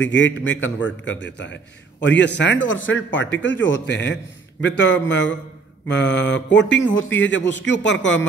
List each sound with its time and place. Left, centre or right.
0.0 s a man's voice: left